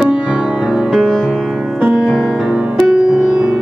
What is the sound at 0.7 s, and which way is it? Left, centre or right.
Music, centre.